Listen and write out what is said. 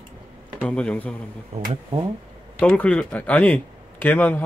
그럼 한번 영상을 한번 요거 했고. 더블 클릭, 아니, 걔만.